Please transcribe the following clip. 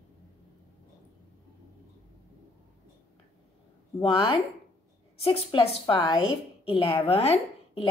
1, 6 plus 5, 11.